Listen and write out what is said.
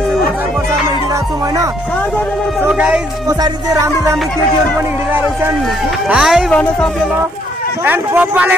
प्रचार प्रसारमा हिँडिरहेको छौँ होइन। सो गाइज, पछाडि चाहिँ राम्रो राम्रो केटीहरू पनि हिँडिरहेको रहेछन्। हाई भन्न सक्यो ल। एन्ड बब्बाले।